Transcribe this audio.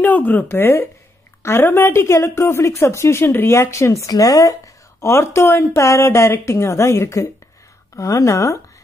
Group aromatic electrophilic substitution ரியாக்ஷன்ஸில் ortho and பேரா டைரக்டிங்காக தான் இருக்கு. ஆனால்